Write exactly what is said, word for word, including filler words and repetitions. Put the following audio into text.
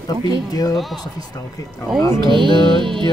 Tapi Okey. dia box office tak okey. Okey. Kerana dia.